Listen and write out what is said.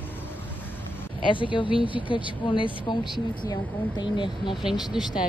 Essa que eu vim fica, tipo, nesse pontinho aqui, é um container na frente do estádio.